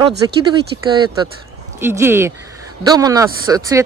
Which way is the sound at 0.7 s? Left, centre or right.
Centre.